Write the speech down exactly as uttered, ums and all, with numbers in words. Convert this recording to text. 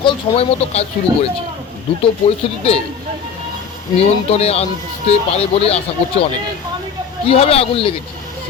সময় মতো কাজ শুরু করেছে। দ্রুত পরিস্থিতিতে নিয়ন্ত্রণে আনতে পারে বলে আশা করছে অনেকে। কীভাবে আগুন লেগেছে?